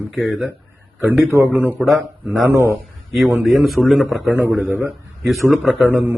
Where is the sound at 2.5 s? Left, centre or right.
Right.